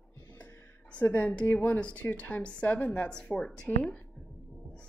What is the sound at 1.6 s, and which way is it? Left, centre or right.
A woman's voice, left.